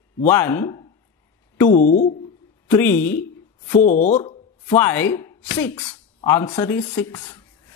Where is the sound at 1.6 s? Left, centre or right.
Left.